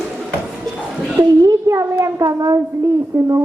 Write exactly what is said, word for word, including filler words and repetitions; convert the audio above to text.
Стоїть ялинка на узліссі.